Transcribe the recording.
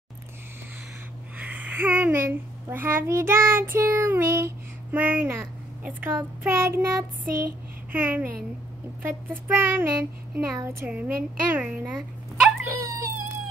Herman, what have you done to me? Myrna, it's called pregnancy. Herman, you put the sperm in, and now it's Herman and Myrna.